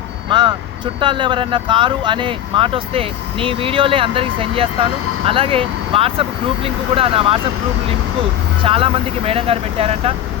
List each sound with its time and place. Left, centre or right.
0.3 s vehicle: right
0.9 s speech: right
8.6 s speech: right